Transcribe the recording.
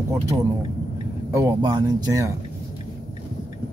Kɔtoo no wɔ ɔbaa no nkyɛn a.